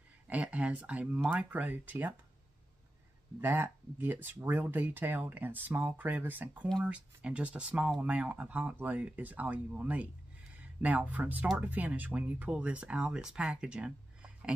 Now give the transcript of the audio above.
It has a micro tip that gets real detailed in small crevices and corners, and just a small amount of hot glue is all you will need. Now, from start to finish, when you pull this out of its packaging and